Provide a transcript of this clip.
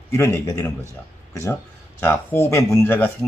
이런 얘기가 되는 거죠. 그죠? 자, 호흡에 문제가